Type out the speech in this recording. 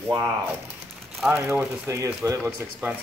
Wow. I don't even know what this thing is, but it looks expensive.